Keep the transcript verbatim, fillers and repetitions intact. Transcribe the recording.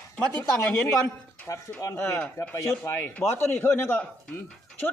มาติดตั้งให้เห็นก่อน ครับชุด on grid ครับประหยัดไฟ บอตัวนี้คือหยังก็ หืม ชุด